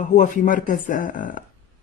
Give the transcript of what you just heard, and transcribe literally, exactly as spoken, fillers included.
هو في مركز.